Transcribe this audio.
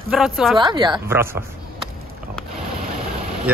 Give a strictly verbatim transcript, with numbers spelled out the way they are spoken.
Wrocław. Wrocławia. Wrocław.